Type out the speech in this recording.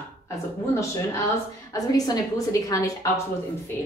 Also wunderschön aus. Also wirklich so eine Bluse, die kann ich absolut empfehlen.